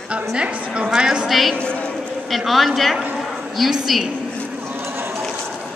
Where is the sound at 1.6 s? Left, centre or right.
Left.